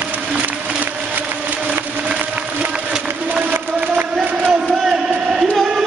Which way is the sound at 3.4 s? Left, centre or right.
Right.